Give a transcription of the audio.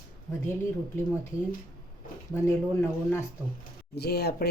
વધેલી રોટલીમાંથી બનેલો નવો નાસ્તો, જે આપણે.